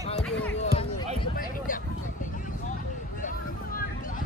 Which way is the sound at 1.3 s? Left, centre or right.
Left.